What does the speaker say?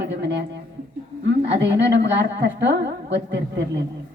ಮನ್ಯಾಗ. ಅದೇನೋ ನಮ್ಗೆ ಅರ್ಥ ಅಷ್ಟು ಗೊತ್ತಿರ್ತಿರ್ಲಿಲ್ಲ.